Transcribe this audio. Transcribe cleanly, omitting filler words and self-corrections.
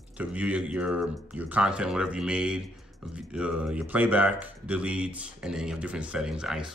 To view your content, whatever you made, your playback, delete, and then you have different settings, ISO.